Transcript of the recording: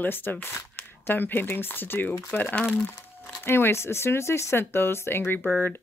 List of diamond paintings to do, but anyways, as soon as they sent those, the Angry Bird